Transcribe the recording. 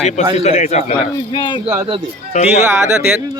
35 द्यायचं आपल्याला. तिघ आदत आहेत.